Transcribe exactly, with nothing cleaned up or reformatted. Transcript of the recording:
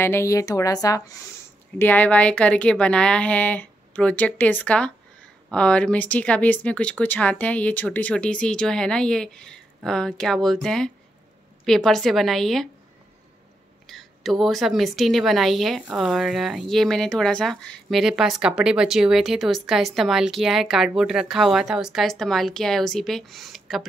मैंने ये थोड़ा सा D I Y करके बनाया है प्रोजेक्ट इसका, और मिष्टी का भी इसमें कुछ कुछ हाथ है। ये छोटी छोटी सी जो है ना, ये आ, क्या बोलते हैं, पेपर से बनाई है, तो वो सब मिष्टी ने बनाई है। और ये मैंने थोड़ा सा, मेरे पास कपड़े बचे हुए थे तो उसका इस्तेमाल किया है, कार्डबोर्ड रखा हुआ था उसका इस्तेमाल किया है, उसी पे कपड़े।